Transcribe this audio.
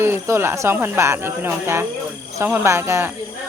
ต้นละ 2,000 บาทอีกพี่น้องจ้า 2,000 บาทก็